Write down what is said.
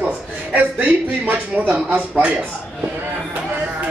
As they pay much more than us buyers.